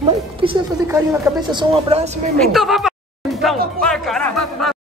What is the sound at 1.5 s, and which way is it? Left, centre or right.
Speech, centre.